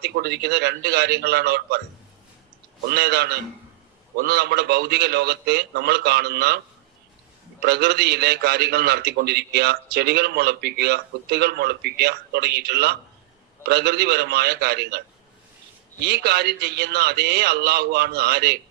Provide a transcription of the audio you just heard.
നടത്തിക്കൊണ്ടിരിക്കുന്ന രണ്ട് കാര്യങ്ങളാണ് അവർ പറയുന്നത്. ഒന്നേതാണ്? ഒന്ന്, നമ്മുടെ ഭൗതിക ലോകത്ത് നമ്മൾ കാണുന്ന പ്രകൃതിയിലെ കാര്യങ്ങൾ നടത്തിക്കൊണ്ടിരിക്കുക, ചെടികൾ മുളപ്പിക്കുക, വിത്തുകൾ മുളപ്പിക്കുക തുടങ്ങിയിട്ടുള്ള പ്രകൃതിപരമായ കാര്യങ്ങൾ. ഈ കാര്യം ചെയ്യുന്ന അതേ അള്ളാഹു ആണ് ആര്?